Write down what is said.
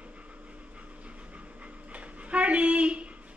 Harley!